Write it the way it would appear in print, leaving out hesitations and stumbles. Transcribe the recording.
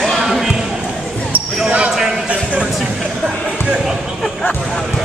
We don't want to tear the gym floor too bad. I'm looking for it.